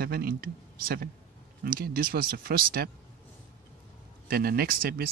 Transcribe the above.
7 into 7. Okay, this was the first step. Then the next step is